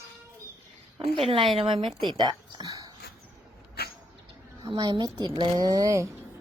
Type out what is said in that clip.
มันเป็นไรทำไมไม่ติดอะ ทำไมไม่ติดเลย